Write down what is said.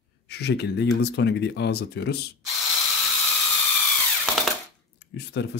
Şu şekilde yıldız tornavidayı ağız atıyoruz. Üst tarafı.